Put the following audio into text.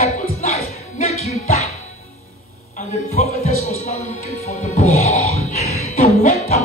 I put knife, make you die. And the prophetess was now looking for the boy. He went.